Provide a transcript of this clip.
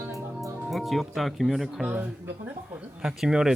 어, 귀엽다. 귀멸의 칼날. 몇 번 해봤거든? 다 귀멸의.